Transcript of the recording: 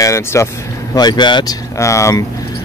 And stuff like that.